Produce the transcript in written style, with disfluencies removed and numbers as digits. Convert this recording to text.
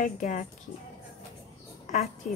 Pegar aqui a